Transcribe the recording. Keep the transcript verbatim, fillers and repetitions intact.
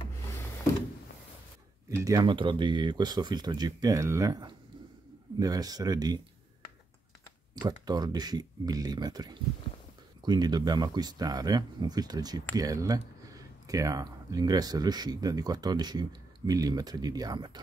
Il diametro di questo filtro G P L deve essere di quattordici millimetri, quindi dobbiamo acquistare un filtro G P L che ha l'ingresso e l'uscita di quattordici millimetri di diametro.